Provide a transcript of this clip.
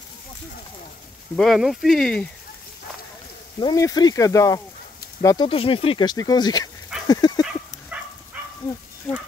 Bă, nu fi... Nu mi-e frică, dar totuși mi-e frică, știi cum zic?